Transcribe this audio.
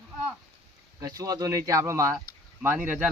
હા. કશું વાંધો નહીં કે આપણે માની રજા.